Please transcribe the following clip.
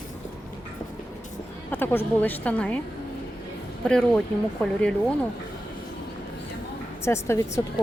А також були штани в природньому кольорі льону. Це 100%